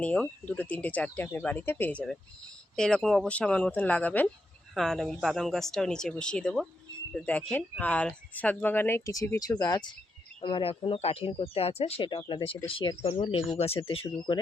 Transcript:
নিয়ম, দুটো তিনটে চারটে আপনি বাড়িতে পেয়ে যাবেন। তো এরকম অবশ্য আমার মতন লাগাবেন। আর আমি বাদাম গাছটাও নিচে বসিয়ে দেবো। তো দেখেন, আর ছাদ বাগানে কিছু কিছু গাছ আমার এখনও কাটিং করতে আছে, সেটা আপনাদের সাথে শেয়ার করব। লেবু গাছেতে শুরু করে।